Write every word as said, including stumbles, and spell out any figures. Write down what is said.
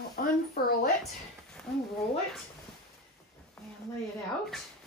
I'll unfurl it, unroll it, and lay it out.